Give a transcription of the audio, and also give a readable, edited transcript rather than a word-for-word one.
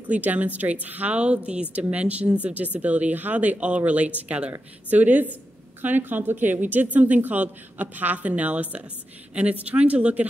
Demonstrates how these dimensions of disability, how they all relate together. So it is kind of complicated. We did something called a path analysis, and it's trying to look at